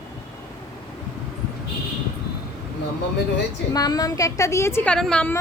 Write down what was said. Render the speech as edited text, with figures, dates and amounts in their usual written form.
মাম্মামের হয়েছে? মাম্মামকে একটা দিয়েছি, কারণ মাম্মাম।